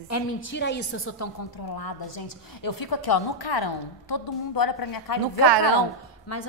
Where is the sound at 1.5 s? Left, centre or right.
Left.